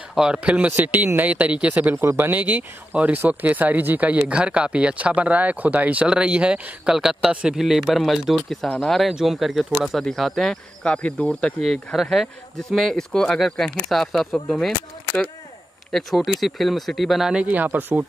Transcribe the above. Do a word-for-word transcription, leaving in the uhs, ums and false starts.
और film city नए तरीके से बिल्कुल बनेगी। और इस वक्त खेसारी जी का ये घर काफ़ी अच्छा बन रहा है, खुदाई चल रही है। कलकत्ता से भी लेबर मजदूर किसान आ रहे हैं। जूम करके थोड़ा सा दिखाते हैं, काफ़ी दूर तक ये घर है, जिसमें इसको अगर कहीं साफ साफ शब्दों में तो एक छोटी सी फिल्म सिटी बनाने की यहाँ पर शूट।